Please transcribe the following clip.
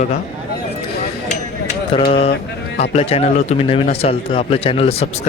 बघा. तर आपल्या चॅनलवर तुम्ही नवीन असाल तर आपल्या चॅनलला सबस्क्राईब.